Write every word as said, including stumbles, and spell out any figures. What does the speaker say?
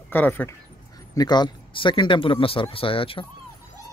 कर फिट निकाल। Second time तूने अपना सर फंसाया। अच्छा।